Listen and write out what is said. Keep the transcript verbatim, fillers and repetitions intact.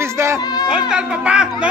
Está? ¿Dónde está el papá?